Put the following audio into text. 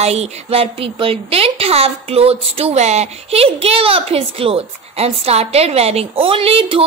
where people didn't have clothes to wear, he gave up his clothes and started wearing only